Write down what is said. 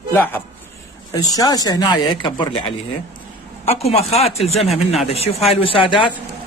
لاحظ الشاشة هنايا، كبر لي عليها، اكو مخات تلزمها من هذا. شوف هاي الوسادات.